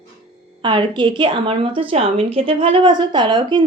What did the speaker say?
আর কে কে আমার মতো চাউমিন খেতে ভালোবাসো তারাও কিন্তু।